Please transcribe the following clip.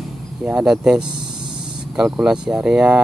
Ya, ada tes kalkulasi area.